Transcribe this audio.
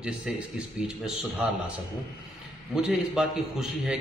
जिससे इसकी स्पीच में सुधार ला सकूं। मुझे इस बात की खुशी है।